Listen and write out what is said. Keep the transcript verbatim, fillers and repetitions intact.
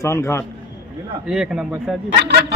घाट। एक number sir जी।